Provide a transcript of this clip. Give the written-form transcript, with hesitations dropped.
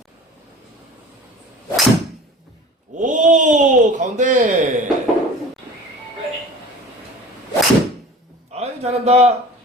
오, 가운데. 아유, 잘한다.